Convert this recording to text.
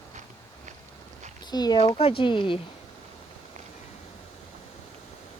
เขียวขจี